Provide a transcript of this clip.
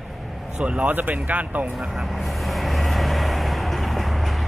ส่วนล้อจะเป็นก้านตรงนะครับ